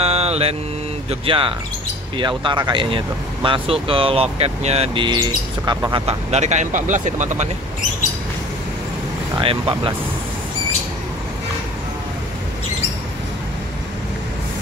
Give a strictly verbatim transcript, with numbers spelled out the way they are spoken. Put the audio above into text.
Land Jogja via utara kayaknya itu. Masuk ke loketnya di Soekarno-Hatta. Dari K M empat belas ya teman-teman ya. K M empat belas.